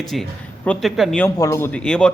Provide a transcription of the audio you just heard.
প্রত্যেকটা নিয়ম ফলো করতে। এবছর।